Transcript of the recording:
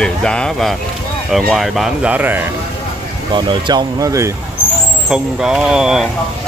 Để giá và ở ngoài bán giá rẻ, còn ở trong nó thì không có.